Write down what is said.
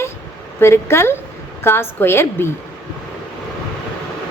பெருக்கல் cos square B.